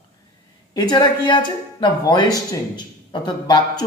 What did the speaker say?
এছাড়া কি আছে না ভয়েস চেঞ্জ, অর্থাৎ বাচ্য।